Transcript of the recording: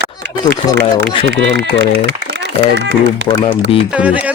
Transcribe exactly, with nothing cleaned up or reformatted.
উক্ত খেলায় অংশগ্রহণ করে এক গ্রুপ বনাম বি গ্রুপ।